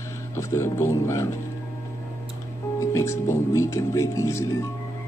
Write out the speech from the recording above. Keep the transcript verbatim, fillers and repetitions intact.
Of the bone marrow. It makes the bone weak and break easily.